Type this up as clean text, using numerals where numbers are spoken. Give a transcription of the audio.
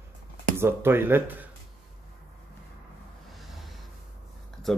The toilet.